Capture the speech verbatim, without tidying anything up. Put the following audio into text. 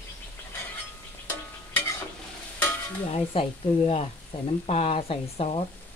ยายใส่เกลือใส่น้ำปลาใส่ซอส